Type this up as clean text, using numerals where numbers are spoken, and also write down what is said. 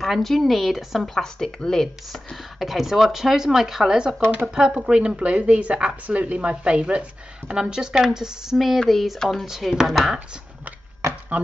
And you need some plastic lids. Okay, so I've chosen my colours. I've gone for purple, green and blue. These are absolutely my favourites. And I'm just going to smear these onto my mat. I'm